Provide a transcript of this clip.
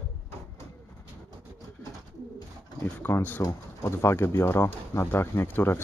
I w końcu odwagę biorą. Na dach niektóre.